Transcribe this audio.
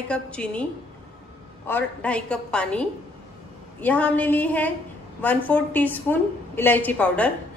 Cup चीनी और 2.5 cup पानी। यहाँ हमने ली है 1/4 टीस्पून इलायची पाउडर।